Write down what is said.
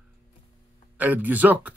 ער האט געזאגט.